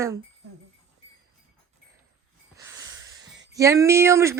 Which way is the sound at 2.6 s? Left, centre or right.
Centre.